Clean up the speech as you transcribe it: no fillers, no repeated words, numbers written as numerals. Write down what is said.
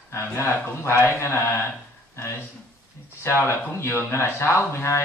Nghĩa là cũng phải nghĩa là sau là cúng dường nghĩa là 62.